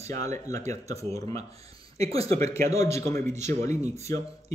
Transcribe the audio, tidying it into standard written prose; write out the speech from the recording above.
La piattaforma. E questo perché ad oggi, come vi dicevo all'inizio,